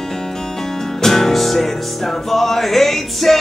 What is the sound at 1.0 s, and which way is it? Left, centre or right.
Music, centre.